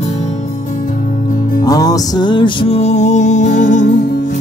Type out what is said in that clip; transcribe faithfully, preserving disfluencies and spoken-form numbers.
En ce jour.